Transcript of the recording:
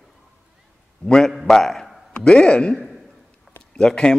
went by. Then there came